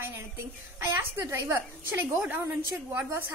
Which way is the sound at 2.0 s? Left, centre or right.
Right.